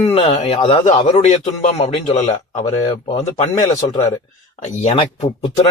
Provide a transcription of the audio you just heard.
அதாவது அவருடைய துன்பம் அப்படின்னு சொல்லல, அவரு இப்ப வந்து பன்மையில சொல்றாரு. எனக்கு புத்திரன்.